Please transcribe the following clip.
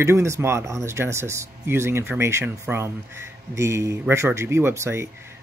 You're doing this mod on this Genesis using information from the RetroRGB website.